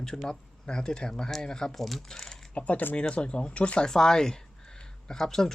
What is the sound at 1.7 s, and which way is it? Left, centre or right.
Speech, centre.